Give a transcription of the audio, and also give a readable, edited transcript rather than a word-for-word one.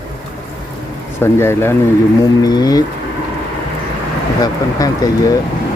ส่วนใหญ่แล้วนี่อยู่มุมนี้ นะครับค่อนข้างจะเยอะ